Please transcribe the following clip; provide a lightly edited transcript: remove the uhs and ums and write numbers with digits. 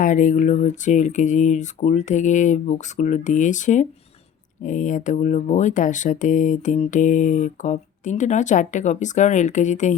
আর এগুলো হচ্ছে LKG school থেকে বুকসগুলো দিয়েছে। এই এতগুলো বই, তার সাথে তিনটে নয় চারটে কপিস, কারণ এলকেজিতে।